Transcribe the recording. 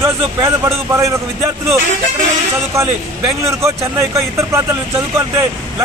ఈరోజు పేద బడుగు బలైన ఒక విద్యార్థులు ఎక్కడ వెళ్ళి చదువుకోవాలి? బెంగళూరుకో చెన్నైకో ఇతర ప్రాంతాలు చదువుకోవాలంటే.